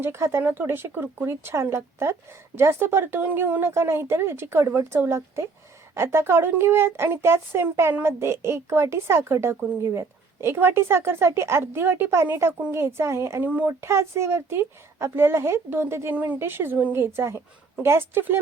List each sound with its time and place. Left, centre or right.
0.0 s a woman's voice: right
13.4 s speech: right
13.8 s a woman's voice: right
16.1 s speech: centre